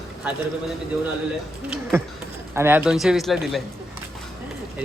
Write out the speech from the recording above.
1000 रुपयामध्ये मी देऊन आलेलो आहे. आणि आज 220ला दिलंय.